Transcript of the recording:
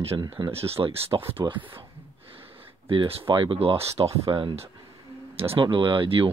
Engine, and it's just like stuffed with various fiberglass stuff, and it's not really ideal.